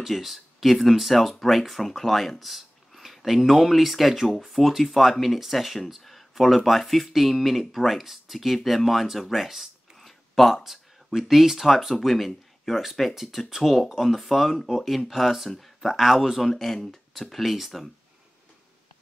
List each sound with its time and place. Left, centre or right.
0.0 s speech: centre
16.5 s speech: centre